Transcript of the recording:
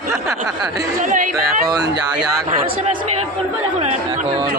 তো এখন যা যাক, এখন।